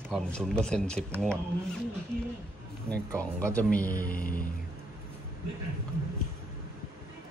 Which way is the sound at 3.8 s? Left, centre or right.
Left.